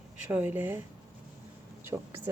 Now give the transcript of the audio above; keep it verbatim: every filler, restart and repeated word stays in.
Şöyle. Çok güzel.